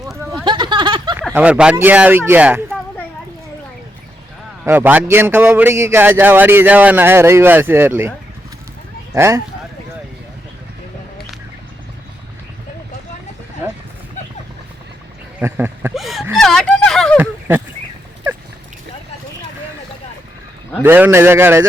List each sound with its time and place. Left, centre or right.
0.4 s a sound: centre
1.3 s a man's voice: centre
4.6 s a man's voice: centre
9.1 s a man's voice: centre
15.4 s a sound: centre
20.8 s a man's voice: centre